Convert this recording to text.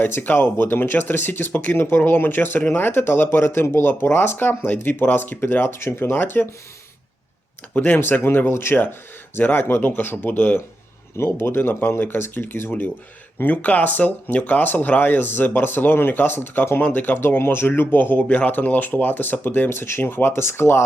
Цікаво буде. Манчестер Сіті спокійно перегло Манчестер Юнайтед, але перед тим була поразка, і дві поразки підряд в чемпіонаті. Подивимося, як вони в ЛЧ зіграють. Моя думка, що буде, напевно, якась кількість голів. Ньюкасл. Ньюкасл грає з Барселоною. Ньюкасл така команда, яка вдома може любого обіграти, налаштуватися. Подивимося, чи їм хватить складу.